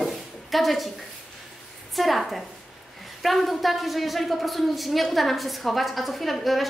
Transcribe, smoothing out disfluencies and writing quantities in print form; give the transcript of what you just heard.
Gadżecik. Ceratę. Plan był taki, że jeżeli po prostu nic nie uda nam się schować, a co chwilę.